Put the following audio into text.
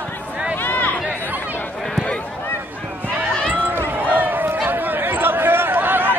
There you go, Kara.